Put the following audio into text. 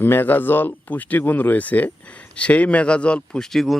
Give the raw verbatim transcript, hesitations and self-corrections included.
মেগাজল পুষ্টিগুণ রয়েছে, সেই মেগাজল পুষ্টিগুণ।